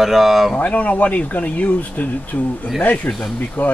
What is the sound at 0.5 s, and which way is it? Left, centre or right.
Speech, left.